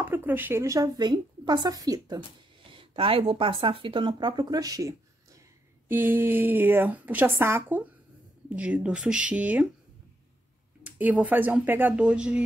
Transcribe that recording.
Próprio crochê, ele já vem com passa-fita, tá? Eu vou passar a fita no próprio crochê. E puxa-saco do sushi. E vou fazer um pegador de